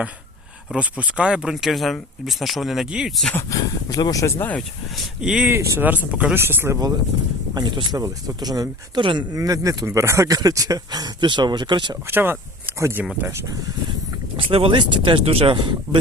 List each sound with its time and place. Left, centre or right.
0.8 s speech: centre
3.5 s speech: left
4.4 s speech: left
5.2 s speech: centre
5.5 s speech: right
5.8 s speech: centre
6.3 s speech: right
7.5 s speech: right
7.9 s speech: right
9.0 s speech: right
9.3 s speech: right
11.3 s speech: right
12.0 s speech: right
14.3 s speech: right